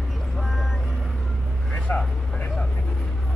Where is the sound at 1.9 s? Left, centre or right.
Left.